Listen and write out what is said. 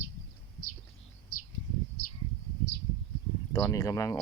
ตอนนี้กำลัง